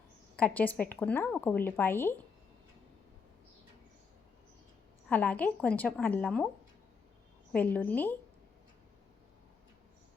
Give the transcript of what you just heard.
Cut చేసి పెట్టుకున్న ఒక ఉల్లిపాయ, అలాగే కొంచెం అల్లము, వెల్లుల్లి.